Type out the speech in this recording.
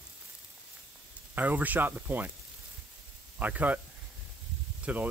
I overshot the point. I cut to the